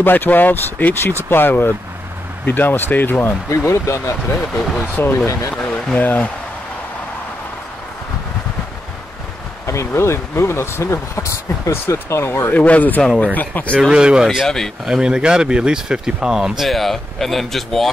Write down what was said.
2x12s, 8 sheets of plywood. Be done with stage one. We would have done that today if it was totally. We came in earlier. Yeah. I mean, really, moving those cinder blocks was a ton of work. It was a ton of work. It really was. Pretty heavy. I mean, they got to be at least 50 pounds. Yeah, and then just walk.